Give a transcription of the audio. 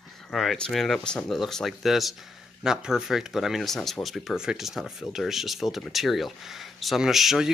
Alright, so we ended up with something that looks like this. Not perfect, but I mean, it's not supposed to be perfect. It's not a filter, it's just filter material. So I'm going to show you.